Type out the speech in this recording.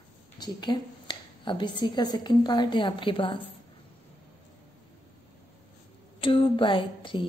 ठीक है, अब इसी का सेकंड पार्ट है आपके पास 2/3।